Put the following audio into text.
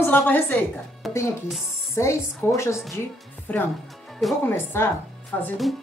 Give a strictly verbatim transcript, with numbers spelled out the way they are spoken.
Vamos lá para a receita. Eu tenho aqui seis coxas de frango. Eu vou começar fazendo um